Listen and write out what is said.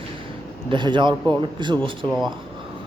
দেশে যাওয়ার পর অনেক কিছু বুঝতে বাবা।